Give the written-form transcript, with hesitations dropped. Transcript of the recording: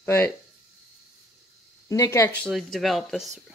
But Nick actually developed this.